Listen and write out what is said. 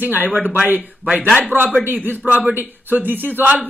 I want to buy that property, this property. So this is all.